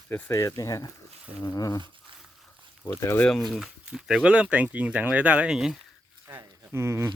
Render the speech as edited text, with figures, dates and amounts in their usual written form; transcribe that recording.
เศษๆนี่ฮะอ๋อ โหแต่ก็เริ่มแต่งกิ่งแต่งอะไรได้แล้วอย่างงี้ ใช่ครับ อืม